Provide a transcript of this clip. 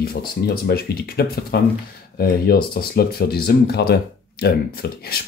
Sind hier zum Beispiel die Knöpfe dran. Hier ist der Slot für die SIM-Karte, für die